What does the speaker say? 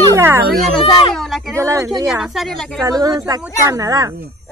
Doña Rosario, la queremos mucho, doña Rosario, la queremos mucho, Saludos hasta Canadá.